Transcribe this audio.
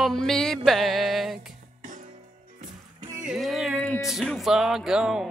Me back. Been too far gone.